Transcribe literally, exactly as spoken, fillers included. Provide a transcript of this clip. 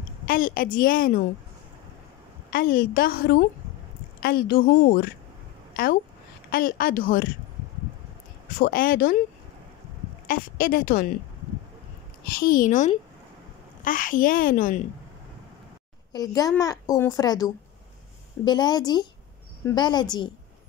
الأديان، الدهر، الدهور أو الأدهر، فؤاد، أفئدة، حين، أحيان. الجمع ومفرده: بلادي، بلدي.